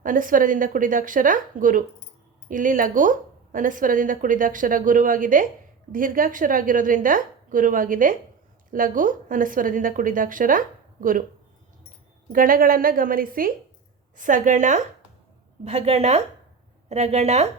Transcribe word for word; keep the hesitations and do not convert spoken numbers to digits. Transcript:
ಅನುಸ್ವರದಿಂದ ಕೂಡಿದ ಅಕ್ಷರ ಗುರು. ಇಲ್ಲಿ ಲಘು ಅನುಸ್ವರದಿಂದ ಕೂಡಿದ ಅಕ್ಷರ ಗುರುವಾಗಿದೆ. ದೀರ್ಘಾಕ್ಷರ ಆಗಿರೋದ್ರಿಂದ ಗುರುವಾಗಿದೆ. ಲಘು ಅನುಸ್ವರದಿಂದ ಕೂಡಿದ ಅಕ್ಷರ ಗುರು. ಗಣಗಳನ್ನು ಗಮನಿಸಿ. ಸಗಣ, ಭಗಣ, ರಗಣ.